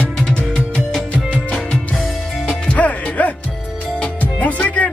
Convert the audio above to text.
Hey, hey. Muziki.